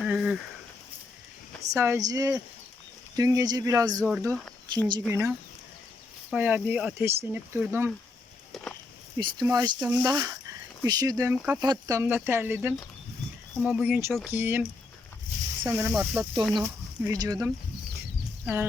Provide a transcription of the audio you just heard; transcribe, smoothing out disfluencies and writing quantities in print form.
Sadece dün gece biraz zordu. İkinci günü. Bayağı bir ateşlenip durdum. Üstümü açtığımda üşüdüm, kapattığımda terledim. Ama bugün çok iyiyim. Sanırım atlattı onu vücudum.